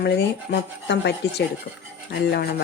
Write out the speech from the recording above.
നമ്മളിനി മൊത്തം പറ്റിച്ചെടുക്കും നല്ലോണം.